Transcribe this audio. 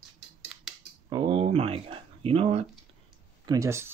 Oh my god. You know what? I'm gonna just